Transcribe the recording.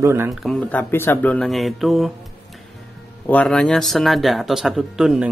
Sablonan, tapi sablonannya itu warnanya senada atau satu tone.